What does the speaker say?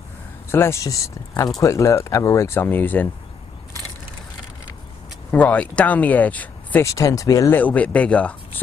So let's just have a quick look at the rigs I'm using. Right, down the edge, fish tend to be a little bit bigger.